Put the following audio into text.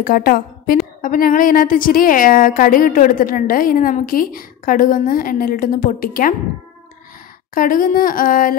കേട്ടോ. പിന്നെ അപ്പോൾ ഞങ്ങൾ ഇതിനകത്ത് ഇച്ചിരി കടുക് ഇട്ട് കൊടുത്തിട്ടുണ്ട്. ഇനി നമുക്ക് ഈ കടുകൊന്ന് എണ്ണയിലിട്ടൊന്ന് പൊട്ടിക്കാം. കടുകൊന്ന്.